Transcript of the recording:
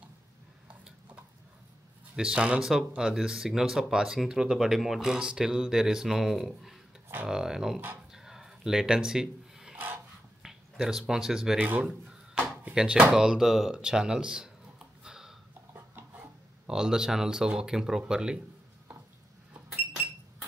These channels are these signals are passing through the buddy module. Still there is no latency. The response is very good. You can check all the channels. All the channels are working properly.